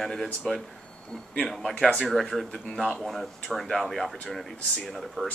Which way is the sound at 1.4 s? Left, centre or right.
Centre.